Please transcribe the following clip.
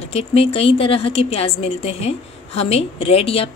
Market में कई तरह के प्याज मिलते हैं। हमें रेड या